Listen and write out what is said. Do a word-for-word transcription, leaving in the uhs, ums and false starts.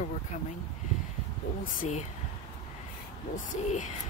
We're coming, but we'll see. We'll see.